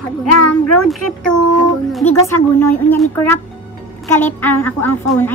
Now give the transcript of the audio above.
Road trip to Digos Hagonoy. Unya ni corrupt kalit ang ako ang phone.